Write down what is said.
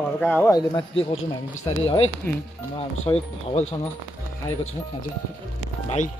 हल्का हो, अहिले माथि देखाउँछौँ हामी बिस्तारै है। म सहयोग हवलसँग आएको छु आज भाइ।